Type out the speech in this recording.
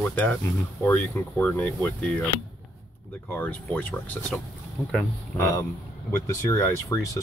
With that, or you can coordinate with the car's voice rec system. Okay. With the Siri Eyes Free system.